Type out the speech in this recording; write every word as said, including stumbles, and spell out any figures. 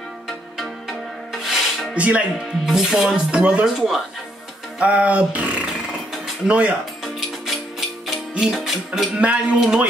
Is he like Buffon's brother? One. Uh, Neuer. E Manuel Neuer.